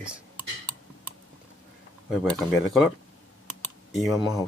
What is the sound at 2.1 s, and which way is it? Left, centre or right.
Speech, centre.